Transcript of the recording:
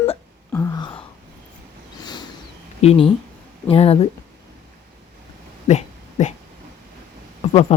ഇനി ഞാനത് ദേ ദേ.